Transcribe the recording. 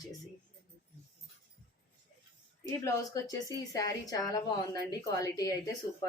ఈ బ్లౌజ్కి వచ్చేసి ఈ శారీ చాలా బాగుందండి, క్వాలిటీ అయితే సూపర్.